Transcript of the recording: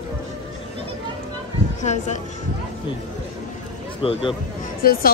How is it? It's really good. Is it